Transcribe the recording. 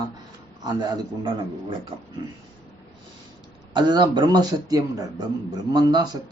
அந்த அதுக்கு உண்டான விளக்கம். அதுதான் பிரம்ம சத்தியம்ன்றார். பிரம்மந்தான் சத்தியம்.